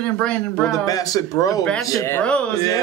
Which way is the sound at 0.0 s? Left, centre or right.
Centre.